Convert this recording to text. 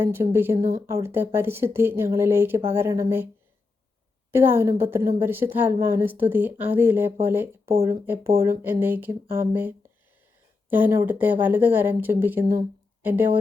ചുംബിക്കുന്നു. അവിടുത്തെ പരിശുദ്ധി ഞങ്ങളിലേക്ക് പകരണമേ. പിതാവിനും പുത്രനും പരിശുദ്ധാത്മാവിനും സ്തുതി, ആദിയിലെ പോലെ എപ്പോഴും എപ്പോഴും എന്നേക്കും. ആമേൻ. ഞാൻ അവിടുത്തെ വലതുകരം ചുംബിക്കുന്നു. എന്റെ.